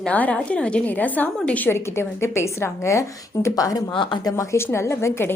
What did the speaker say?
நான் ராஜராஜ நேரா சாமுண்டீஸ்வரி கிட்ட வந்து பேசுறாங்க. இங்க பாருமா, அந்த மகேஷ் நல்லவன் கிடையாது.